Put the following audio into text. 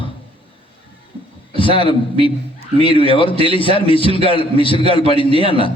Sir మీరు ఎవరు తెలియదు sir, missed call పడింది అన్న.